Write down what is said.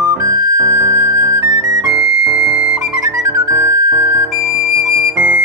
(no speech)